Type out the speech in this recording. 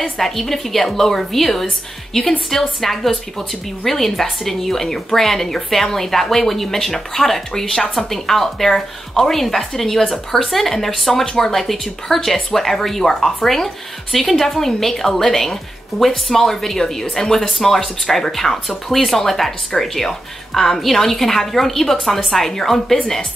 That even if you get lower views, you can still snag those people to be really invested in you and your brand and your family. That way, when you mention a product or you shout something out, they're already invested in you as a person and they're so much more likely to purchase whatever you are offering. So you can definitely make a living with smaller video views and with a smaller subscriber count. So please don't let that discourage you. You know, and you can have your own ebooks on the side and your own business.